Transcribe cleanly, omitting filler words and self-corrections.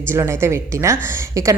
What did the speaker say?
ఫ్రిడ్జ్లోనైతే పెట్టిన. ఇక.